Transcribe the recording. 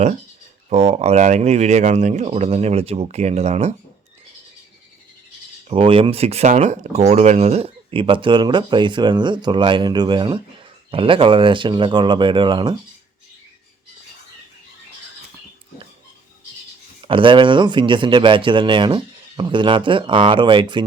അപ്പോൾ അവരാരെങ്കിലും ഈ വീഡിയോ കാണുന്നെങ്കിൽ ഉടൻ തന്നെ വിളിച്ച് ബുക്ക് ചെയ്യേണ്ടതാണ്. അപ്പോൾ M6 ആണ് കോഡ് വരുന്നത്. ഈ 10 പേരും കൂടെ പ്രൈസ് വരുന്നത് 900 രൂപയാണ്. നല്ല കളറേഷനിലൊക്കെ ഉള്ള ബേഡുകളാണ്. അടുത്തായി വരുന്നതും ഫിഞ്ചസിന്റെ ബാച്ച് തന്നെയാണ്. നമുക്കിതിനകത്ത് 6 വൈറ്റ്.